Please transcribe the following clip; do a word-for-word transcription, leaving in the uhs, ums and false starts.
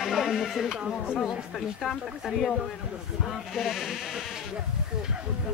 Tam, tak tady je to jenom.